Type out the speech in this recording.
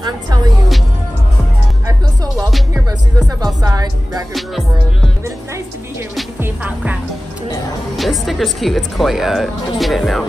I'm telling you, I feel so welcome here, but as soon as I step outside, back in the real world. But it's nice to be here with the K-pop crowd. Yeah. This sticker's cute. It's Koya, if you didn't know.